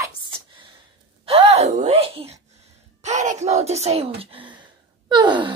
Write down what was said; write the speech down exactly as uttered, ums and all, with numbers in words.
Christ! Oh, panic mode disabled.